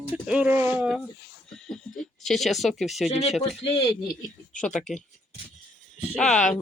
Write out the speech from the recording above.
Ура! Ще часок, і все, Ще не дівчатка. Последний. Що таке? А,